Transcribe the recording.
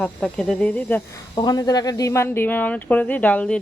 ভাতটা খেতে দিয়ে দিই। ওখানে তাহলে একটা ডিম আন, ডিমের অমলেট করে দিই, ডাল দিয়ে।